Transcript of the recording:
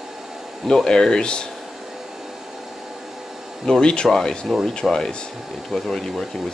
No errors, no retries, no retries. It was already working with.